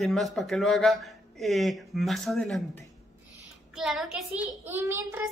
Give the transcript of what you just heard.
Más para que lo haga más adelante. Claro que sí, y mientras